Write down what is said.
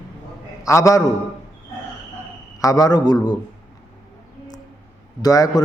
আবারও বলবো, দয়া করে।